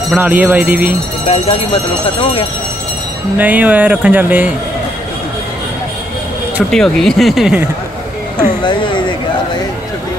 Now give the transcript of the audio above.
बना लिए by the भी। बैल का की मतलब खत्म हो गया? नहीं होया, रखन चले, छुट्टी हो गई। मैं भी वही देखा भाई, छुट्टी।